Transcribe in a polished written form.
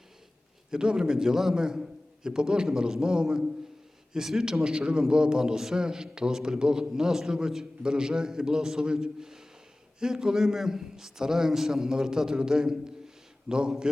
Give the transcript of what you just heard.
і добрими ділами, і побожними розмовами, і свідчимо, що любимо Бога понад усе, що Господь Бог нас любить, береже і благословить. І коли ми стараємося навертати людей до